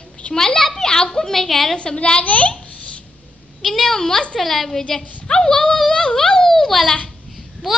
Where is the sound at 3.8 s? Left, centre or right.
Centre.